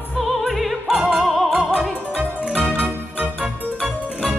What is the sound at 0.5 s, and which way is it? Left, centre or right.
Music, centre.